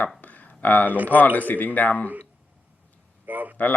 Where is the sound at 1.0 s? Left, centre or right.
Left.